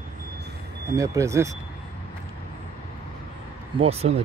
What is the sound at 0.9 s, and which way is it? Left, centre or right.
Speech, centre.